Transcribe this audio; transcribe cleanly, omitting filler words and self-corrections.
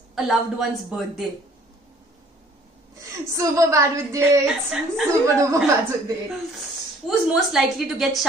A loved one's birthday. Super bad with dates. Super duper bad with dates. Who's most likely to get